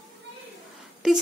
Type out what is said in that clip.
Teacher.